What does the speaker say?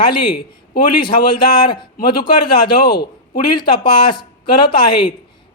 खाली पोलीस हवालदार मधुकर जाधव पुढील तपास करत आहेत.